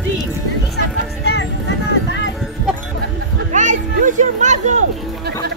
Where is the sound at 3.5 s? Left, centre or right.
Right.